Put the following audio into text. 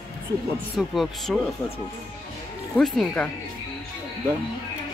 Суп лапшу. Суп лапшу. Да, хочу. Вкусненько? Да.